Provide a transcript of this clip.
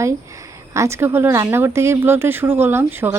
আজকে হলো রান্নাঘর থেকে ব্লগটা শুরু করলাম। সকাল।